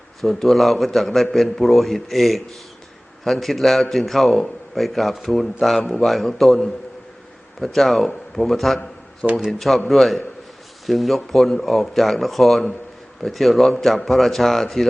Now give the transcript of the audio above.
ส่วนตัวเราก็จักได้เป็นปุโรหิตเอก ครั้นคิดแล้วจึงเข้าไปกราบทูลตามอุบายของตน พระเจ้าพรหมทัตทรงเห็นชอบด้วย จึงยกพลออกจากนครไปเที่ยวล้อมจับพระราชาที